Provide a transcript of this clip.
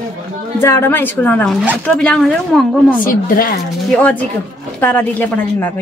जाडोमा स्कुल जाँदा हुन्छ। टोपी लाउनु महँगो महँगो। सिद्रा। यो अजीको तारा दिदीले पठाइदिनु भएको।